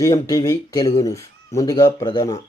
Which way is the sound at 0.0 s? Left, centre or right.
Centre.